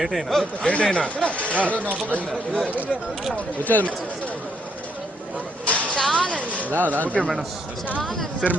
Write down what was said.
Okay madam.